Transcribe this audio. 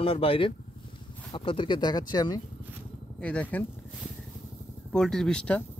বাইরে আপনাদেরকে দেখাচ্ছি আমি। এই দেখেন পোলট্রির বিষটা।